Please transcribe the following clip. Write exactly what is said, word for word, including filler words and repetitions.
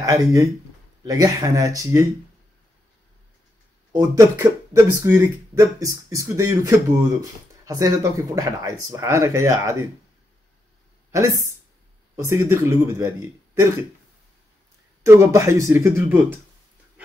Cariyey, laga xanaajiyey oo dab ka dab isku yiri, dab isku day inuu ka boodo, hase yeeshee dabkii ku dhex dhacay. Subxaanaka yaa cadiim, halis oo isaga dirqi lagu badbaadiyey. Dirqi dowga baxayuu siri ka dulbood.